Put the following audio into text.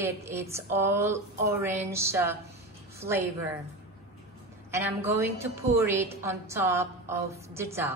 It's all orange flavor. And I'm going to pour it on top of the duck.